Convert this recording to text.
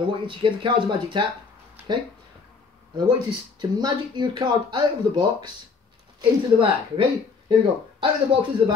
I want you to give the cards a magic tap, okay? And I want you to magic your card out of the box into the bag, okay? Here we go. Out of the box into the bag.